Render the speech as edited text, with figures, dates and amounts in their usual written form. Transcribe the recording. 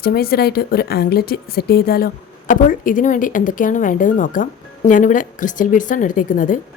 Customised ആയിട്ട് ഒരു anklet set ചെയ്താലോ? അപ്പോൾ ഇതിനു വേണ്ടി എന്തൊക്കെയാണ് വേണ്ടതെന്ന് നോക്കാം. ഞാനിവിടെ ക്രിസ്റ്റൽ ബീഡ്സാണ് എടുത്തേക്കുന്നത്.